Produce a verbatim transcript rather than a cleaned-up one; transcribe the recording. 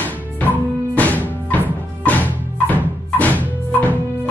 (no speech)